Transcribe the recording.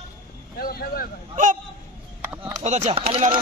बहुत अच्छा, ताली मारो।